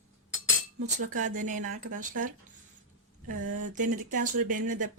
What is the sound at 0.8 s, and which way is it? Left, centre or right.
Speech, centre.